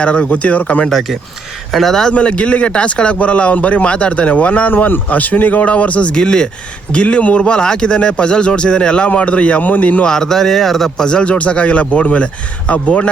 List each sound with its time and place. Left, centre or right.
0.0 s a man's voice: left
1.7 s speech: centre
2.0 s a man's voice: left
6.1 s a man's voice: centre; by 10.0 s left
10.0 s a man's voice: centre